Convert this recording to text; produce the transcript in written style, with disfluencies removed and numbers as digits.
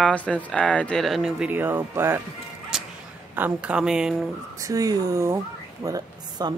Since I did a new video, but I'm coming to you with some